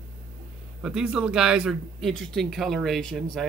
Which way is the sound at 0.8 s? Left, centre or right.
Centre.